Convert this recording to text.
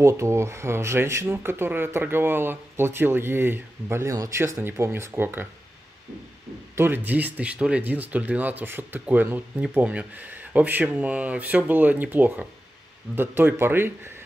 Работу женщину, которая торговала, платила ей, блин, вот честно не помню сколько. То ли 10 тысяч, то ли 11, то ли 12, что-то такое, ну не помню. В общем, все было неплохо. До той поры,